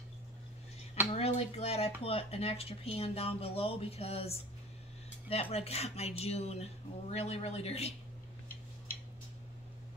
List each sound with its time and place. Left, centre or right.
1.1 s speech: left